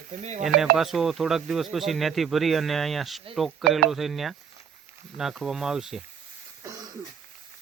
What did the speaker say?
એને પાછો થોડાક દિવસ પછી ત્યાંથી ભરી અને અહીંયા સ્ટોક કરેલો છે ત્યાં નાખવામાં આવશે.